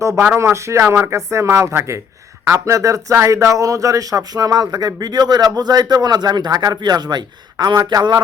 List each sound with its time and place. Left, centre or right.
0.3 s speech: right